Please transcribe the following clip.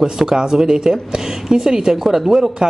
Questo caso, vedete? Inserite ancora due rocaille.